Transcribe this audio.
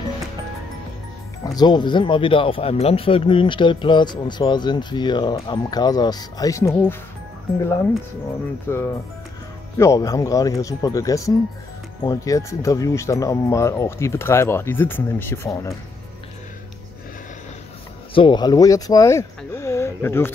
So, wir sind mal wieder auf einem Landvergnügenstellplatz und zwar sind wir am Casas Eichenhof angelangt und ja, wir haben gerade hier super gegessen und jetzt interviewe ich dann auch mal auch die Betreiber, die sitzen nämlich hier vorne. So, hallo ihr zwei. Hallo. Ihr dürft